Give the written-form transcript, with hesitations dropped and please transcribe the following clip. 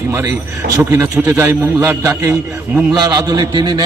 মারে। সখিনা ছুটে যায় মোংলার ডাকে, মোংলার আদলে টেনে নেয়।